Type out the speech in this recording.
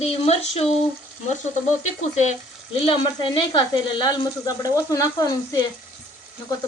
મરચું. મરચું તો બહુ તીખું છે, લીલા મરચાં નહીં ખાશે એટલે લાલ મરચું તો આપણે ઓછું નાખવાનું છે, નકર તો.